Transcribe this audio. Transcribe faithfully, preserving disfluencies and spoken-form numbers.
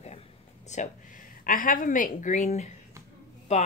Okay, so I have a mint green.